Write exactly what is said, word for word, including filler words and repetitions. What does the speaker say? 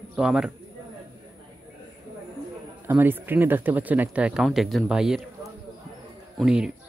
তো আমার আমার স্ক্রিনে দেখতে পাচ্ছেন একটা অ্যাকাউন্ট একজন ভাইয়ের, উনি।